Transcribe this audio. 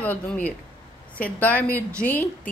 Valdomiro? Você dorme o dia inteiro.